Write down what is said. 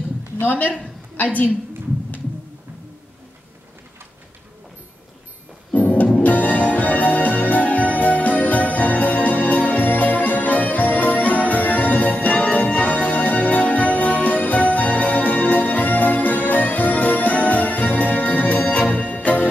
Номер 1.